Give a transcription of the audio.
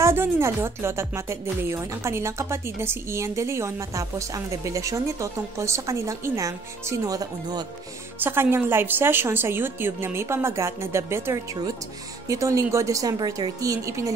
Nina Lotlot at Matet de Leon ang kanilang kapatid na si Ian de Leon matapos ang revelasyon nito tungkol sa kanilang inang si Nora Aunor. Sa kanyang live session sa YouTube na may pamagat na The Bitter Truth, nitong linggo December 13,